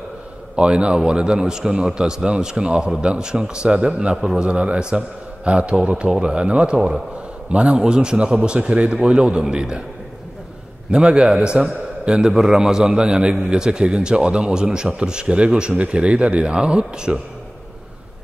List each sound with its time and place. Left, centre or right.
0.6 s a man's voice: right
4.2 s a man's voice: centre
4.5 s a man's voice: right
10.9 s a man's voice: centre